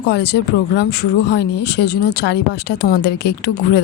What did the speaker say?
কলেজের প্রোগ্রাম শুরু হয়নি, সেজন্য চারিপাশটা তোমাদেরকে একটু ঘুরে।